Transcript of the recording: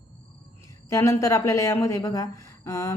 त्यानंतर आपल्याला यामध्ये बघा.